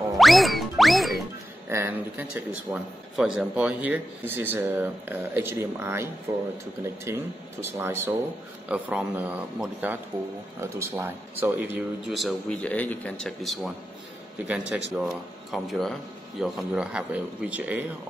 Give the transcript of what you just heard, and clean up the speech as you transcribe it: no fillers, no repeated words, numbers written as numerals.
Or VGA. And you can check this one. For example, here, this is a HDMI for to connecting to slideshow from the monitor to slide. So if you use a VGA, you can check this one. You can check your computer. Your computer have a VGA.